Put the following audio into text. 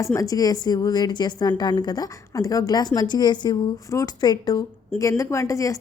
మజ్జిగ వేసివు, వేడి చేస్తూ అంటాను కదా, అందుకే ఒక గ్లాస్ మజ్జిగ వేసివు, ఫ్రూట్స్ పెట్టు, ఇంకెందుకు వంట చేస్తావు?